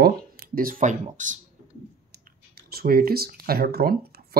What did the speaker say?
These 5 marks. So it is, I have drawn.